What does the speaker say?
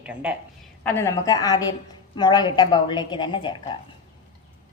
അത് നമുക്ക് ആദ്യം മുളകിട്ട ബൗളിലേക്ക് തന്നെ ചേർക്കാം.